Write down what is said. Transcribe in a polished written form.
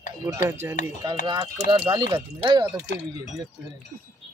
গোটা জালি। কাল রাত করে আর জালি পাতি না, অত খুবই বিরক্ত হয়ে।